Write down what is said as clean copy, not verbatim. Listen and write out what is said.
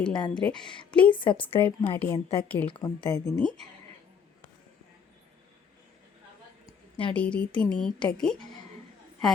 ಇಲ್ಲ ಅಂದರೆ please subscribe ಮಾಡಿ ಅಂತ ಕೇಳ್ಕೊತಾ ಇದ್ದೀನಿ. ನೋಡಿ, ಈ ರೀತಿ ನೀಟಾಗಿ.